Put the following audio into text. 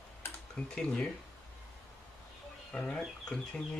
Continue. Alright, continue.